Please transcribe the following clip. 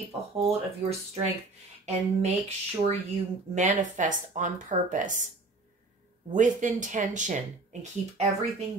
Keep a hold of your strength and make sure you manifest on purpose with intention and keep everything.